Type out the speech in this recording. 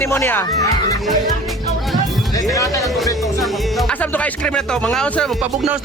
Nimo niya. Asam to ka ice cream na to? Mga unsa mo pabugnaw.